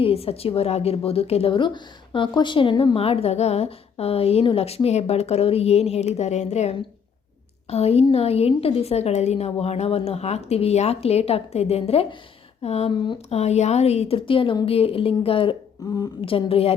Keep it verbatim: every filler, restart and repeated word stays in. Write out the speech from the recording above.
ಸಚಿವರಾಗಿರ್ಬೋದು, ಕೆಲವರು ಕ್ವಶನನ್ನು ಮಾಡಿದಾಗ ಏನು ಲಕ್ಷ್ಮೀ ಹೆಬ್ಬಾಳ್ಕರ್ ಅವರು ಏನು ಹೇಳಿದ್ದಾರೆ ಅಂದರೆ, ಇನ್ನು ಎಂಟು ದಿವಸಗಳಲ್ಲಿ ನಾವು ಹಣವನ್ನು ಹಾಕ್ತೀವಿ, ಯಾಕೆ ಲೇಟ್ ಆಗ್ತಾಯಿದೆ ಅಂದರೆ ಯಾರು ಈ ತೃತೀಯ ಲುಂಗಿ ಲಿಂಗ ಜನರು ಯಾರು.